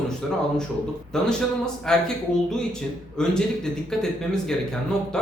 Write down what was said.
Sonuçları almış olduk. Danışanımız erkek olduğu için öncelikle dikkat etmemiz gereken nokta